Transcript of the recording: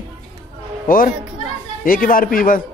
और एक ही बार पी बस।